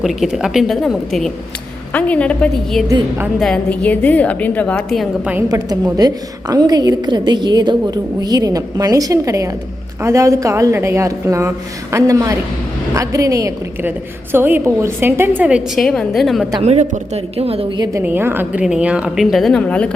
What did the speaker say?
குறிக்குது அப்படின்றது நமக்கு தெரியும். அங்கே நடப்பது எது, அந்த அந்த எது அப்படின்ற வார்த்தையை அங்கே பயன்படுத்தும் போது அங்கே இருக்கிறது ஏதோ ஒரு உயிரினம், மனுஷன் கிடையாது. அதாவது கால்நடையாக இருக்கலாம், அந்த மாதிரி அஃறிணையை குறிக்கிறது. ஸோ இப்போ ஒரு சென்டென்ஸை வச்சே வந்து நம்ம தமிழை பொறுத்த வரைக்கும் அது உயர்திணையா அஃறிணையா அப்படின்றத நம்மளால்.